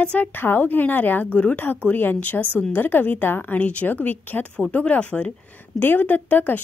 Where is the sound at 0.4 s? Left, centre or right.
Left.